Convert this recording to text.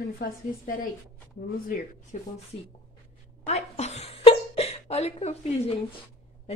Eu faço isso, espera aí. Vamos ver se eu consigo. Ai! Olha o que eu fiz, gente.